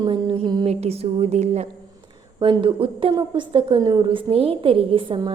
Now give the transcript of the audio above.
ನಿಮ್ಮನ್ನು ಹಿಮ್ಮೆಟ್ಟಿಸುವುದಿಲ್ಲ. ಒಂದು ಉತ್ತಮ ಪುಸ್ತಕ 100 ಸ್ನೇಹಿತರಿಗೆ ಸಮ.